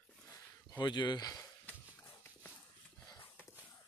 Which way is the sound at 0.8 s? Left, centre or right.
Left.